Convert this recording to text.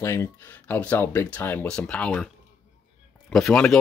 Flame helps out big time with some power. But if you want to go